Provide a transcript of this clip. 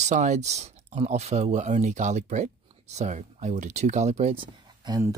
Sides on offer were only garlic bread, so I ordered 2 garlic breads, and